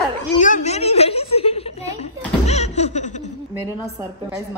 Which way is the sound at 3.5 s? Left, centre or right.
Centre.